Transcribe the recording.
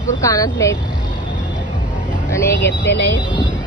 भरपूर कानातले आहेत आणि हे घेतलेले आहेत.